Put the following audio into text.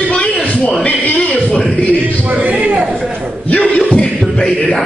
People is one. It is what it is. You can't debate it.